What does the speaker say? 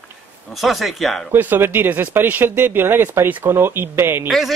Non so se è chiaro. Questo per dire, se sparisce il debito non è che spariscono i beni.